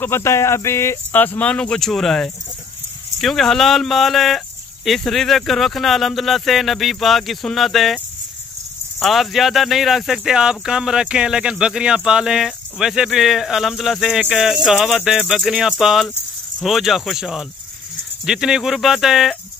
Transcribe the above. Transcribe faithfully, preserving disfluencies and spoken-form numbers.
को पता है अभी आसमानों को छू रहा है, क्योंकि हलाल माल है। इस रिज़्क रखना अल्हम्दुलिल्लाह से नबी पाक की सुन्नत है। आप ज़्यादा नहीं रख सकते, आप कम रखें, लेकिन बकरियां पालें। वैसे भी अल्हम्दुलिल्लाह से एक कहावत है, बकरियां पाल हो जा खुशहाल। जितनी गुर्बत है।